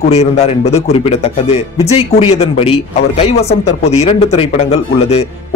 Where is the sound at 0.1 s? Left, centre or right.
Left.